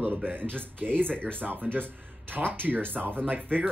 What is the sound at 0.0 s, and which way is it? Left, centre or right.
Speech, right.